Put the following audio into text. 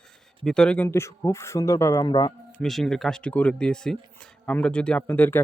ভিতরে কিন্তু খুব সুন্দরভাবে আমরা মেশিনের কাজটি করে দিয়েছি। আমরা যদি আপনাদেরকে।